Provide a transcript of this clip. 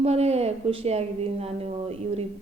ತುಂಬಾ ಖುಷಿಯಾಗಿದ್ದೀನಿ ನಾನು. ಇವ್ರಿಗೆ.